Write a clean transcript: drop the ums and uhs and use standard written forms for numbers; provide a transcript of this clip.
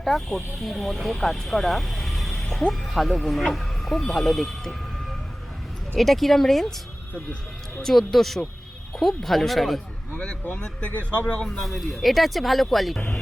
কোটকির মধ্যে কাজ করা, খুব ভালো বুনন, খুব ভালো দেখতে। এটা কিরম রেঞ্জ? 1400। খুব ভালো শাড়ি। আমার কাছে কমের থেকে সব রকম দামেরই আছে। এটা হচ্ছে ভালো কোয়ালিটি।